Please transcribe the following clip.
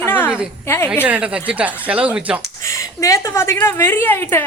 தச்சிட்டா செலவு மிச்சம். நேத்து பாத்தீங்கன்னா வெறி ஆயிட்டேன்.